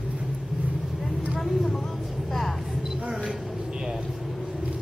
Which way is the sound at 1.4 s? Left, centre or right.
Centre.